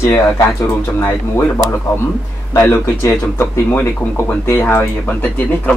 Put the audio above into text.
ជាការចូលរួមចំណែកមួយរបស់លោកអ៊ំ ដែលលោកគឺជាជំទប់ទី1នៃឃុំគោកបន្ទាយ ហើយបន្តិចទៀតនេះក្រុម